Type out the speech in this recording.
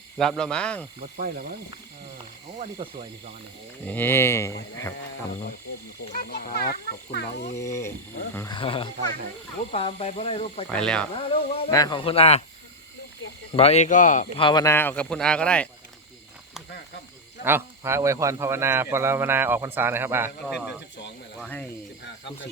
รับแล้วมั้ง หมดไฟแล้วมั้ง เออโอ้อันนี้ก็สวยนี่สองอันนี้ นี่ครับ ครับ ขอบคุณเราเอ โอ้ปามไปบ่ได้ลูกไป ไปแล้ว มาเร็วมาเร็ว นะของคุณอา บ่าวเอก็ภาวนาออกกับคุณอาก็ได้ เอาพาอวยพรภาวนาภาวนาออกพรรษาหน่อยครับอา ก็ขอให้ทุกสิ่ง